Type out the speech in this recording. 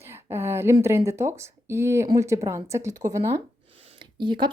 Лімдрейн Детокс і Мультибран. Це клітковина. І капсули.